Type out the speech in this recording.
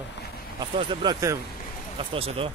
Αυτός δεν πρόκειται, αυτός εδώ.